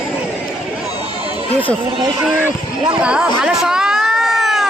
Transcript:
ইউসুফ, ভালো শট।